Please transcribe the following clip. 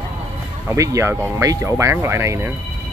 Không biết giờ còn mấy chỗ bán loại này nữa.